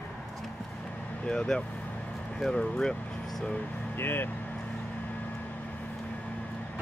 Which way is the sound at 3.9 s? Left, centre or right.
Left.